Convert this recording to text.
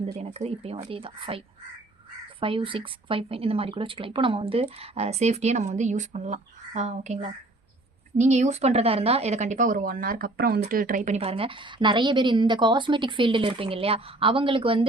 இருந்தது எனக்கு, இப்போயும் அதே தான். 5 5 6 5 இந்த மாதிரி கூட வச்சுக்கலாம். இப்போ நம்ம வந்து சேஃப்டியை நம்ம வந்து யூஸ் பண்ணலாம். ஓகேங்களா? நீங்கள் யூஸ் பண்ணுறதா இருந்தால் இதை கண்டிப்பாக ஒரு 1 ஹவருக்கு அப்புறம் வந்துட்டு ட்ரை பண்ணி பாருங்கள். நிறைய பேர் இந்த காஸ்மெட்டிக் ஃபீல்டில் இருப்பீங்க இல்லையா, அவங்களுக்கு வந்து.